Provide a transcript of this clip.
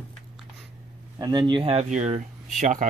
And then you have your shock.